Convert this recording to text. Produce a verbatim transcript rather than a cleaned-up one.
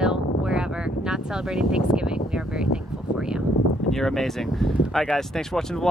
Wherever, not celebrating Thanksgiving, we are very thankful for you. And you're amazing. All right, guys, thanks for watching the vlog.